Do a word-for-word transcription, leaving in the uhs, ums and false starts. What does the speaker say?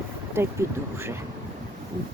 Та й піду вже.